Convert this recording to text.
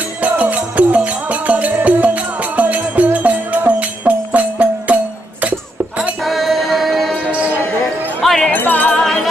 अरे।